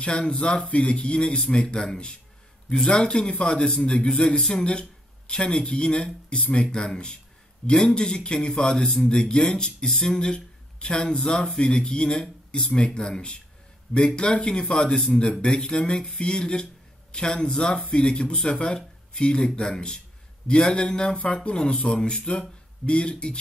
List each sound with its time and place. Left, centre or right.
0.0 s speech: left